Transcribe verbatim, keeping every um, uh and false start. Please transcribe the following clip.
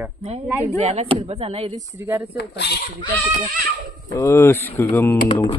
जायाला सोरबा जानाय ओरैनो सिरिगारोसो अखाबो सिरिगारजोबो। ओस गोगोम दंखायो।